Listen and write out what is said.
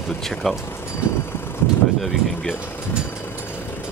To check out whether we can get.